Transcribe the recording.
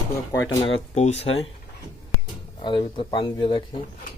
কয়টা নাগাদ পৌঁছায়। আর এর ভিতরে পানি দিয়ে রাখি।